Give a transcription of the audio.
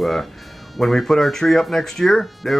When we put our tree up next year, there